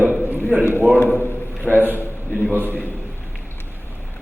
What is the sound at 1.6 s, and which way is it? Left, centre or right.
Speech, right.